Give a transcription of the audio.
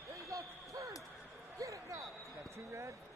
There you go. Turn. Get it now. Got two red.